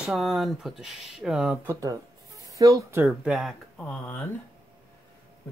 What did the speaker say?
On, put the filter back on.